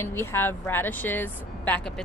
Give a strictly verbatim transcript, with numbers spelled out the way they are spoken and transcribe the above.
And we have radishes back up at